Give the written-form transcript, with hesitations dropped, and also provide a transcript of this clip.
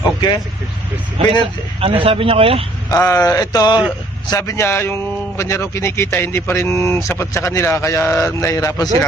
Okay. Ano sabi niya, kuya? Ito, sabi niya yung kanya raw kinikita hindi pa rin sapat sa kanila kaya nahirapan sila.